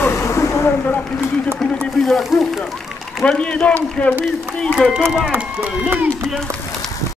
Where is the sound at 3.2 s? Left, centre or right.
Centre.